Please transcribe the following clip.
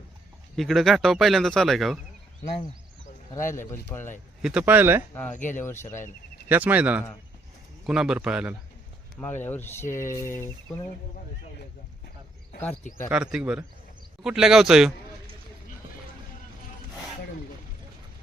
इकडं घाटावर पहिल्यांदा चालाय का हो? नाही नाही, राहिलाय बैल पडलाय. इथं पाहिलाय? हा, गेल्या वर्षी राहिलं. ह्याच मैदानात? हा. कुणाबर पाहायला? मागल्या वर्षी कोण, कार्तिक. कार्तिक. बरं, कुठल्या गावचा यो?